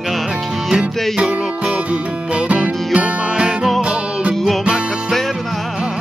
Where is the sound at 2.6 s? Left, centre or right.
Centre.